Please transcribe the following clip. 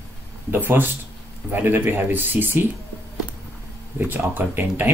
The first value that we have is CC, which occur 10 times.